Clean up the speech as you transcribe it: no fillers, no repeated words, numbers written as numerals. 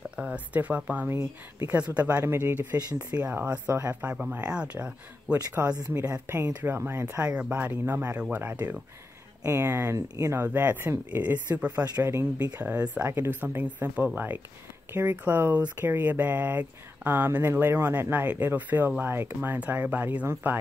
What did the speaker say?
stiff up on me, because with the vitamin D deficiency, I also have fibromyalgia, which causes me to have pain throughout my entire body no matter what I do. And, you know, that is super frustrating because I can do something simple like carry clothes, carry a bag, and then later on at night, it'll feel like my entire body is on fire.